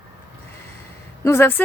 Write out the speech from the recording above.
Ну, за все.